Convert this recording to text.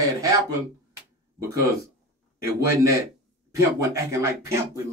It happened because it wasn't that Pimp wasn't acting like Pimp with me.